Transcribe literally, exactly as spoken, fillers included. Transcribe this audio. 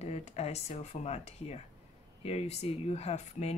I S O format here. Here you see you have many.